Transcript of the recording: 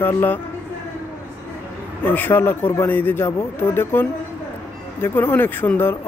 ইনশাআল্লাহ কোরবানি ঈদে যাব। তো দেখুন দেখুন অনেক সুন্দর।